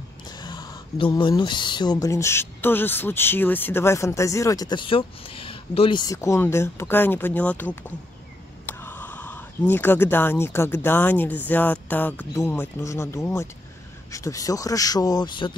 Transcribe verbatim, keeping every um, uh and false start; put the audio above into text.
Думаю, ну все, блин, что же случилось? И давай фантазировать, это все доли секунды, пока я не подняла трубку. Никогда, никогда нельзя так думать. Нужно думать, что все хорошо, все.